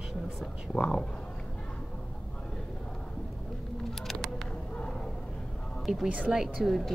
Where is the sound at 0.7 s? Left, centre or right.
Centre.